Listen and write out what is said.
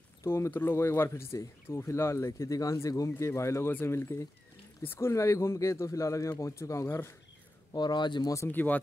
तो मित्र लोगों एक बार फिर से तो फिलहाल खेती गान से घूम के, भाई लोगों से मिल के, स्कूल में भी घूम के, तो फिलहाल अभी मैं पहुंच चुका हूँ घर। और आज मौसम की बात।